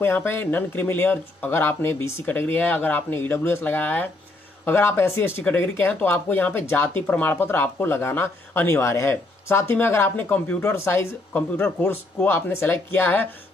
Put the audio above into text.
यहाँ पे non creamy layer, अगर आपने BC category है, अगर आपने EWS लगाया है, अगर आप SC ST category के हैं तो आपको यहाँ पे जाति प्रमाण पत्र आपको लगाना अनिवार्य है। साथ ही में अगर आपने कंप्यूटर कोर्स को आपने सेलेक्ट किया है।